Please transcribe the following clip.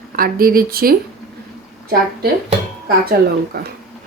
আর দিয়ে দিচ্ছি 4টে কাঁচা লঙ্কা।